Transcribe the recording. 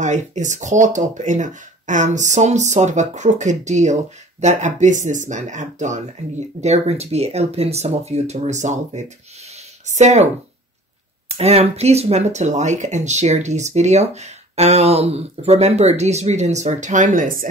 Is caught up in some sort of a crooked deal that a businessman have done, and they're going to be helping some of you to resolve it. So please remember to like and share these video. Remember, these readings are timeless.